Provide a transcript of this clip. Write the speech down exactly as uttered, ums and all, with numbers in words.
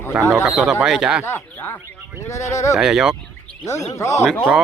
ตามดอกกับตัวต่อไปจ้า เร็วเร็วเร็ว จ้าอย่ายก หนึ่งสอง หนึ่งสอง.